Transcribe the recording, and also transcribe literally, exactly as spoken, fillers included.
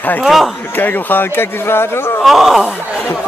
Kijk hem, kijk hem gaan, kijk die vaart. Oh.